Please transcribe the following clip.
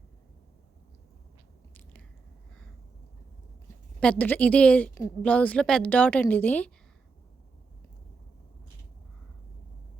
పెద్ద ఇది బ్లౌజ్లో పెద్ద డాట్ అండి ఇది.